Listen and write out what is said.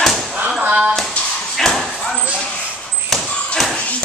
Aman.